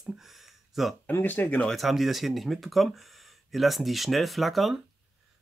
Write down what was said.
So, angestellt, genau, jetzt haben die das hier nicht mitbekommen. Wir lassen die schnell flackern.